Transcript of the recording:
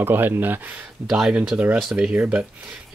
I'll go ahead and dive into the rest of it here, but